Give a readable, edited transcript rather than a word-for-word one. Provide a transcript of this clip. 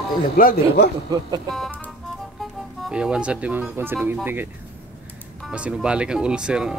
Eh, nag-vlog di ba? Kuyawan sad di mga kuan sa dong inting kay basin balik ang ulcer.